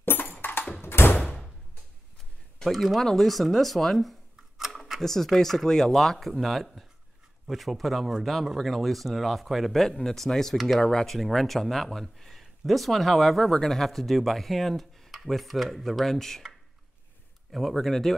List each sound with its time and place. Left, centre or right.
0.0 s a sound: left
0.8 s door: left
2.7 s speech: centre
4.6 s a sound: centre
5.0 s speech: centre
11.1 s speech: centre
17.5 s speech: centre